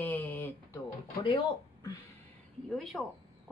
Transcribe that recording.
これを、よいしょ。